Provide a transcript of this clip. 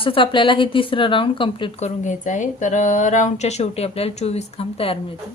असंच आपल्याला हे तिसरं राऊंड कंप्लीट करून घ्यायचं आहे. तर राऊंडच्या शेवटी आपल्याला 24 खांब तयार मिळतील.